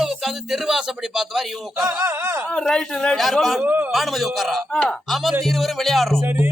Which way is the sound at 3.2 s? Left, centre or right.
Centre.